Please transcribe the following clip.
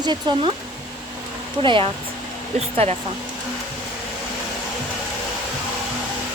Jetonu buraya at. Üst tarafa.